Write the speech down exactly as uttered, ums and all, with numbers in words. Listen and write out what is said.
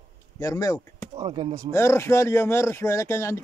يرميوك. وراه كان الناس الرشوة اليوم، الرشوة الا كان عندك.